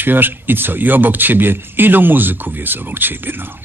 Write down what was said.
Śpiewasz i co? I obok ciebie, ilu muzyków jest obok ciebie, no.